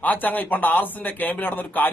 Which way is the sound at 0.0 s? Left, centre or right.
Left.